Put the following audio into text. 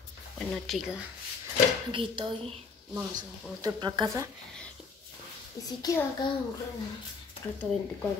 Bueno, chicas, aquí estoy. Vamos a volver para casa. Y si queda acá un reto 24.